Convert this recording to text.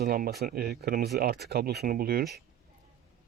Lambası, kırmızı artı kablosunu buluyoruz.